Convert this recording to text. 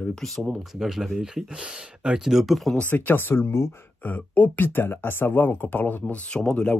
J'avais plus son nom, donc c'est bien que je l'avais écrit, qui ne peut prononcer qu'un seul mot, hôpital, à savoir, donc en parlant sûrement de là où